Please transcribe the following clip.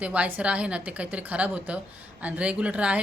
ते वायसर आहे ना, ते काहीतरी खराब होतं आणि रेग्युलेटर आहे.